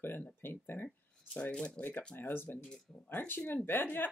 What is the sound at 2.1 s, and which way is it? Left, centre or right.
Speech, left.